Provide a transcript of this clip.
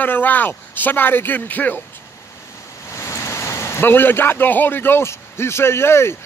Around, somebody getting killed. But when you got the Holy Ghost, he said, yea,